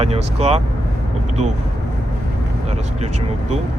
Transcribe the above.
Заднього скла, обдув. Зараз включимо обдув.